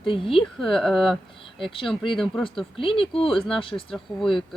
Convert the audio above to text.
Їх, якщо ми приїдемо просто в клініку з нашою страховою.